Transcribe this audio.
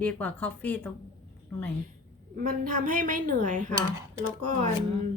ดีกว่า coffee ตรงไหน มันทำให้ไม่เหนื่อยค่ะ เหรอ แล้วก็ อ๋อ